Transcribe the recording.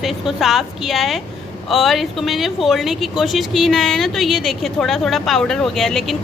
इसको साफ़ किया है और इसको मैंने फोड़ने की कोशिश की ना है ना, तो ये देखिए थोड़ा थोड़ा पाउडर हो गया है, लेकिन।